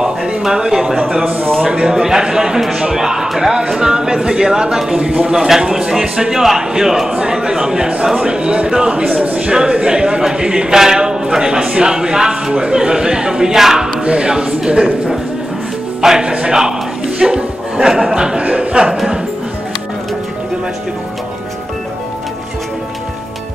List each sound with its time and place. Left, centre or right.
0.0 s a sound: centre
1.2 s speech: right
1.7 s a man's voice: centre
5.3 s a man's voice: centre; by 9.5 s right
9.5 s a man's voice: centre
14.0 s a man's voice: right
16.0 s a man's voice: centre
17.2 s chuckle: centre
18.4 s a sound: right